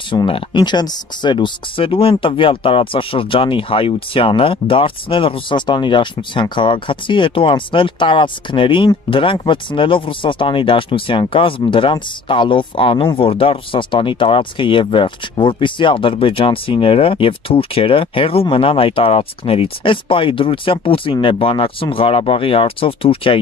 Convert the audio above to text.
է։ Ինչ են սկսելու։ Սկսելու են տվյալ տարածաշրջանի հայությանը դարձնել Ռուսաստանի Դաշնության քաղաքացի, հետո անցնել տարածքներին, դրանք մտցնելով Ռուսաստանի Դաշնության կազմ, դրանց տալով անուն, որ դա Ռուսաստանի տարածք է եւ վերջ, որպեսզի ադրբեջանցիները եւ թուրքերը հեռու մնան այդ տարածքներից։ Այս պահի դրությամբ Պուտինն է բանակցում Ղարաբաղի հարցով Թուրքիայի։